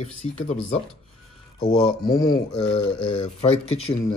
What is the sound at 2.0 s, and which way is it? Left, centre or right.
Speech, centre.